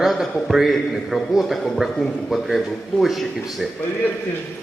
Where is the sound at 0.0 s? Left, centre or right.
Centre.